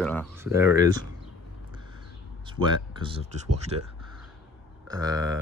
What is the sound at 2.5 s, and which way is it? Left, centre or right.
Speech, centre.